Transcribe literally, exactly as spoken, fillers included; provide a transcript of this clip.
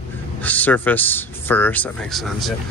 Surface first, that makes sense. Yep.